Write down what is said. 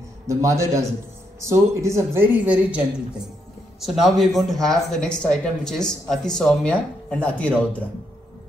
The mother does it. So it is a very, very gentle thing. So now we are going to have the next item, which is Ati Saumya and Ati Raudra.